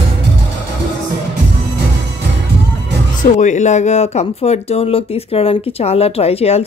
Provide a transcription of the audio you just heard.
So ఇలాగా comfort జోన్లోకి తీసుకురావడానికి చాలా ట్రై చేయాల్సి.